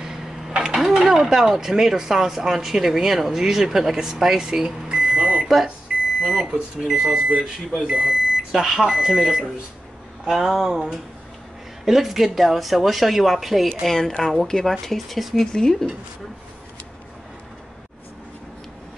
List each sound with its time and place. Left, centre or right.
0.0 s a sound: centre
1.0 s speech: centre
4.8 s a sound: right
5.4 s microwave oven: centre
6.2 s speech: centre
7.2 s speech: right; by 13.7 s centre
13.8 s speech: centre
15.5 s speech: centre